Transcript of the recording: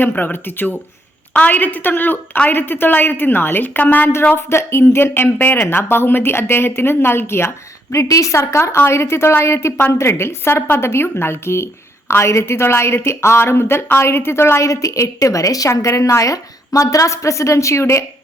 പ്രവർത്തിച്ചു. 1904-ൽ Commander of the Indian Empire എന്ന ബഹുമതി അദ്ദേഹത്തിന് നൽകിയ ബ്രിട്ടീഷ് സർക്കാർ 1912-ൽ സർ പദവിയും നൽകി. 1906 മുതൽ 1908 വരെ ശങ്കരൻ നായർ മദ്രാസ് പ്രസിഡൻസിയുടെ